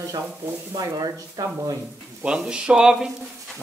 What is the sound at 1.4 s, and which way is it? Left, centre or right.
Speech, right.